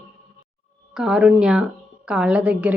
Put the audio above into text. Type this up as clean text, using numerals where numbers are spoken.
కారుణ్య కాళ్ళ దగ్గర.